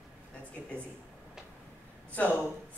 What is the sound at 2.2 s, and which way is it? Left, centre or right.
Speech, left.